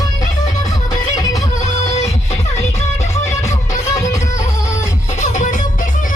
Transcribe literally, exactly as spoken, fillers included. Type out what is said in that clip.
గుండెలోన.